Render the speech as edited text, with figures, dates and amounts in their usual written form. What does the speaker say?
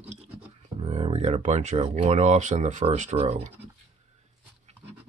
And we got a bunch of one-offs in the first row.